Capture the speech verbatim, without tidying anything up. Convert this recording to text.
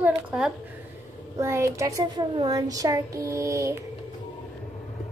Little Club, like Jackson from One, Sharky.